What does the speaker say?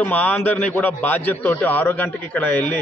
మా అందరినీ కూడా బాధ్యతతోటి 6 గంటకి ఇక్కడ వెళ్ళి.